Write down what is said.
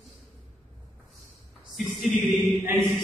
60 degree and.